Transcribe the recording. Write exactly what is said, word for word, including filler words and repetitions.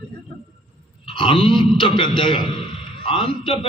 అంత పెద్దగా, అంత.